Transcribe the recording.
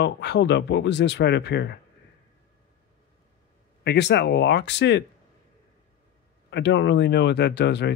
Hold up, what was this right up here? I guess that locks it. I don't really know what that does right